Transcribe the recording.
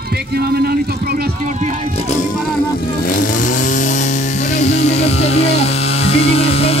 Pěkně máme nalito, proudařky odbíhají, všechno vypadá na voda už nám jde dopředu, vidíme.